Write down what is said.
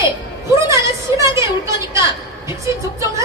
코로나가 심하게 올 거니까 백신 접종.